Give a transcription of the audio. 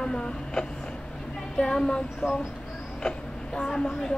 Gamma, gamma, go, gamma.